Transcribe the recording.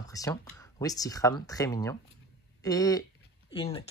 Impression. Ouisticram, très mignon. Et une